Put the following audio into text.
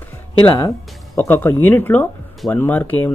ఇలా ఒక్కొక్క యూనిట్లో 1 మార్క్ ఏం.